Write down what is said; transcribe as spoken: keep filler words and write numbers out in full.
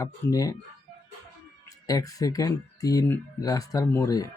আপনি এক সেকেন্ড তিন রাস্তার মোড়ে।